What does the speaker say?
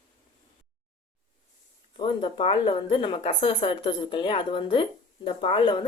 இப்போது இந்த பாலில் வந்து நம்ம கசகசா எடுத்து வச்சுருக்கோம் இல்லையா, அது வந்து இந்த பாலில் வந்து.